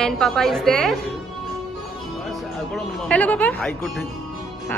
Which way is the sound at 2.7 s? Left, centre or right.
Centre.